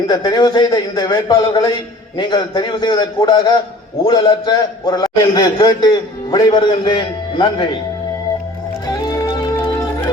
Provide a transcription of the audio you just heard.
இந்த தெரிவு செய்த இந்த வேட்பாளர்களை நீங்கள் தெரிவு செய்வதற்கூடாக ஊழலற்ற ஒரு என்று கேட்டு விடைபெறுகின்றேன். நன்றி.